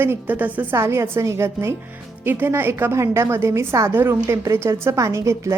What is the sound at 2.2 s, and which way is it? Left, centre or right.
A woman's voice, right.